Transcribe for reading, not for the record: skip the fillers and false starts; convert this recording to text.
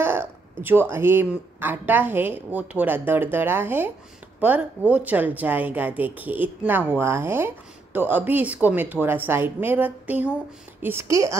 जो ये आटा है वो थोड़ा दरदरा है, पर वो चल जाएगा। देखिए इतना हुआ है। तो अभी इसको मैं थोड़ा साइड में रखती हूँ। इसके।